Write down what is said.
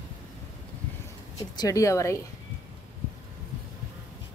இது செடி அவரை.